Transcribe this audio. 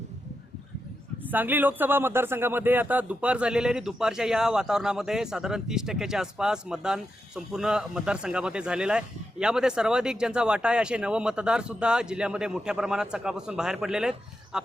सांगली लोकसभा मतदारसंघामध्ये आता दुपार झालेली आहे आणि दुपारच्या या वातावरणामध्ये साधारण 30 टक्क्याच्या आसपास मतदान संपूर्ण मतदारसंघामध्ये झालेलं आहे. यामध्ये सर्वाधिक ज्यांचा वाटा आहे असे नवमतदार सुद्धा जिल्ह्यामध्ये मोठ्या प्रमाणात सकाळपासून बाहेर पडलेले आहेत.